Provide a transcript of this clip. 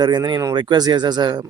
జరిగింది. నేను రిక్వెస్ట్ చేసా సార్.